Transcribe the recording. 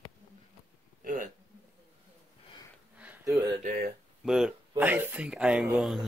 Do it. Do it, I dare you. But I think I am going.